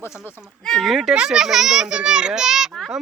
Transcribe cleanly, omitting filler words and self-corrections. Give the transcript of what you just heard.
United ஸ்டேட்ல இருந்து வந்திருக்கீங்க.